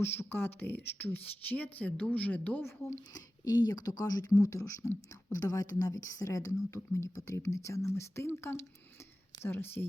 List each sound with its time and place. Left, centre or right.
0.0 s speech: left
3.6 s speech: left
4.4 s speech: left